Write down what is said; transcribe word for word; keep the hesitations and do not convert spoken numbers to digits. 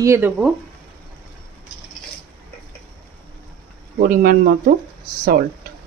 দিয়ে দেবো পরিমাণ মতো সল্ট।